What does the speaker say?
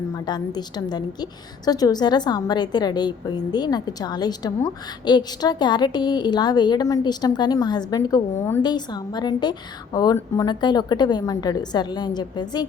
అనమాట, అంత ఇష్టం దానికి. సో చూసారా, సాంబార్ అయితే రెడీ అయిపోయింది. నాకు చాలా ఇష్టము. ఎక్స్ట్రా క్యారెట్ ఇలా వేయడం అంటే ఇష్టం, కానీ మా హస్బెండ్కి ఓన్లీ సాంబార్ అంటే మునక్కాయలు ఒక్కటే వేయమంటాడు. సర్లే అని చెప్పేసి.